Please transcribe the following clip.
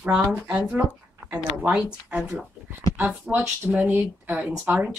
Brown envelope and a white envelope. I've watched many inspiring.